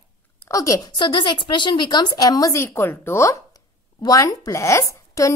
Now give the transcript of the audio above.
Okay, so this expression becomes m is equal to 1 plus